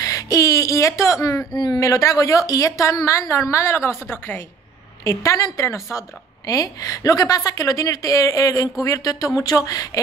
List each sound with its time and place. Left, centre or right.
0.0 s speech: left
1.5 s speech: left
1.8 s a woman's voice: left